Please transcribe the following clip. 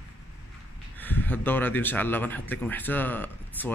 هاد الدورة هادي ان شاء الله غنحط لكم حتى.